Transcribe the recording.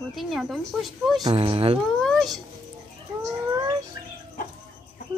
Buti niya, push, push. Al. Push. Push.